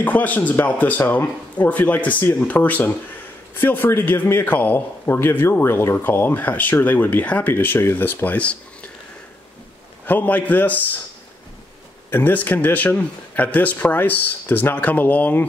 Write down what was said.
Any questions about this home, or if you'd like to see it in person, feel free to give me a call or give your realtor a call. I'm sure they would be happy to show you this place. Home like this, in this condition, at this price, does not come along.